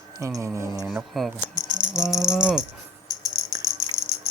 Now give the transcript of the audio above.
นี่ นี่ นี่ นกฮูก นกฮูก